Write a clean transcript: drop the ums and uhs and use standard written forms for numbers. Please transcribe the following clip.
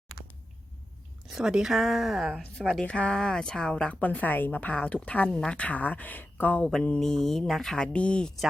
สวัสดีค่ะ สวัสดีค่ะ ชาวรักบอนไซมะพร้าวทุกท่านนะคะ ก็วันนี้นะคะดี้จะ